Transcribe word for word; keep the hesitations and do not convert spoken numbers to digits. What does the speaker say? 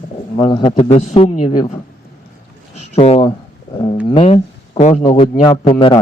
Можна сказати, без сумнівів, що ми кожного дня помираємо.